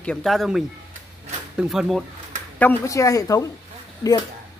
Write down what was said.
Kiểm tra cho mình từng phần một trong một cái xe hệ thống điện.